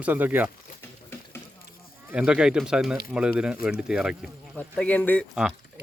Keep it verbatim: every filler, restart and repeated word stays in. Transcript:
എന്തൊക്കെയാ, എന്തൊക്കെ ഐറ്റംസാണ് ഇന്ന് നമ്മൾ ഇതിന് വേണ്ടി തയ്യാറാക്കി? വത്തക്കയുണ്ട്. ആ.